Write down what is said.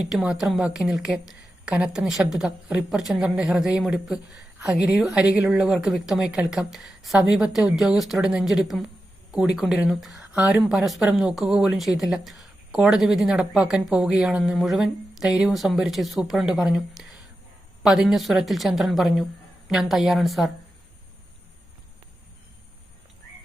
Minute മാത്രം ബാക്കി നിൽക്കെ. കനത്ത നിശബ്ദത. റിപ്പർ ചന്ദ്രന്റെ ഹൃദയമിടിപ്പ് അരികിലുള്ളവർക്ക് വ്യക്തമായി കേൾക്കാം. സമീപത്തെ ഉദ്യോഗസ്ഥരുടെ നെഞ്ചിടിപ്പും കൂടിക്കൊണ്ടിരുന്നു. ആരും പരസ്പരം നോക്കുകപോലും ചെയ്തില്ല. കോടതിവിധി നടപ്പാക്കാൻ പോവുകയാണെന്ന് മുഴുവൻ ധൈര്യവും സംഭരിച്ച് സൂപ്രണ്ട് പറഞ്ഞു. പതിഞ്ഞ സ്വരത്തിൽ ചന്ദ്രൻ പറഞ്ഞു. "ഞാൻ തയ്യാറാണ് സാർ.